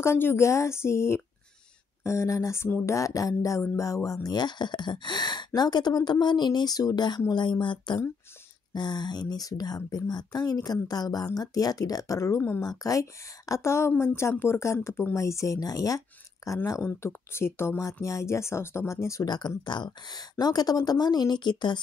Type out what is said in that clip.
Kan juga si nanas muda dan daun bawang ya. Nah, oke teman-teman, ini sudah mulai matang. Nah, ini sudah hampir matang, ini kental banget ya, tidak perlu memakai atau mencampurkan tepung maizena ya. Karena untuk si tomatnya aja, saus tomatnya sudah kental. Nah, oke teman-teman, ini kita